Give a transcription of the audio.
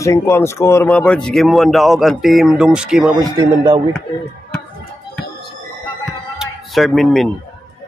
5 ang score, mga birds. Game 1 daog ang team Dongski, mga birds, team Mandaue. Serve Min Min.